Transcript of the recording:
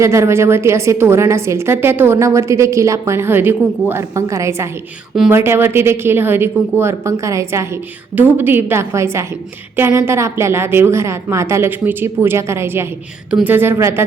दरवाजावरती असे तोरण असेल तर त्या तोरणावरती देखील आपण हळदी कुंकू अर्पण करायचं आहे. उंबरठ्यावरती देखील हळदी कुंकू अर्पण करायचं आहे. धूप दीप दाखवायचा आहे. त्यानंतर आपल्याला देवघरात माता लक्ष्मीची पूजा करायची आहे. तुमचं जर व्रताचं